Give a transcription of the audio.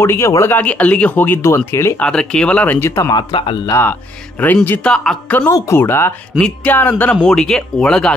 ಮೋಡಿಗೆ ಒಳಗಾಗಿ ಅಲ್ಲಿಗೆ ಹೋಗಿದ್ದು ಅಂತ ಹೇಳಿ. ಆದರೆ ಕೇವಲ ರಂಜಿತಾ ಮಾತ್ರ ಅಲ್ಲ, ರಂಜಿತಾ ಅಕ್ಕನೂ ಕೂಡ ನಿತ್ಯಾನಂದನ ಮೋಡಿಗೆ ಒಳಗಾಗಿ.